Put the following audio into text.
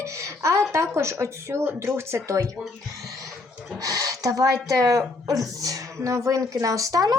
А також оцю "Друг це той". Давайте ось новинки наостанок.